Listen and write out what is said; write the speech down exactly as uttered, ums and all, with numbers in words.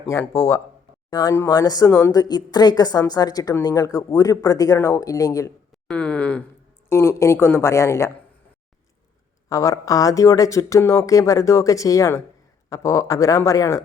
ഞാൻ പോവുക. ഞാൻ മനസ്സ് നൊന്ത് ഇത്രയൊക്കെ സംസാരിച്ചിട്ടും നിങ്ങൾക്ക് ഒരു പ്രതികരണവും ഇല്ലെങ്കിൽ ഇനി എനിക്കൊന്നും പറയാനില്ല. അവർ ആദിയോടെ ചുറ്റും നോക്കുകയും പരതുകയൊക്കെ ചെയ്യാണ്. അപ്പോൾ അഭിറാം പറയാണ്.